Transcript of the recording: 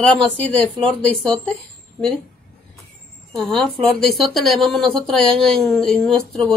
Rama así de flor de izote, miren. Ajá, flor de izote le llamamos nosotros allá en nuestro